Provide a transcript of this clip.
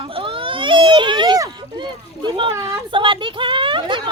เอ้ย พี่มอนสวัสดีค่ะพี่ม